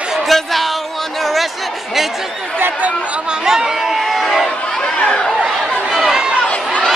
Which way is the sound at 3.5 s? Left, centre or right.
Centre.